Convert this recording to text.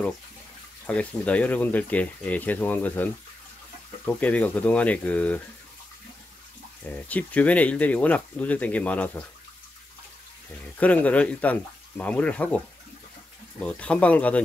하겠습니다. 여러분들께 죄송한 것은 도깨비가 그동안에 집 주변의 일들이 워낙 누적된 게 많아서 그런 거를 일단 마무리를 하고 뭐 탐방을 가든.